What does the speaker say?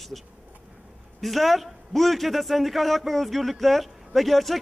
Bizler bu ülkede sendikal hak ve özgürlükler ve gerçek